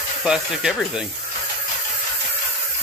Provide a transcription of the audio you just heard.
Plastic everything.